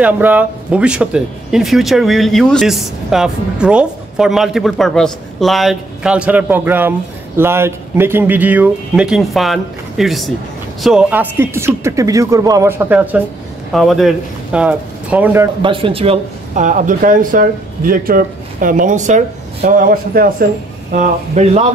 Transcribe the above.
আমরা ভবিষ্যতে, in future we will use this rope for multiple purpose, like cultural program, like making video, making fun, etc. So আজকে একটু ছোট্ট একটা video করব। আমার সাথে আছেন আমাদের founder, vice principal Abdul Kayem sir, director Mamun sir এবং আমার সাথে আছেন ভেরি লাভ।